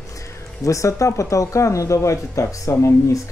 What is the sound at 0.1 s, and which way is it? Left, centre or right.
Speech, left.